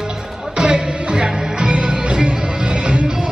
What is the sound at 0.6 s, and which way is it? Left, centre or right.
Music, right.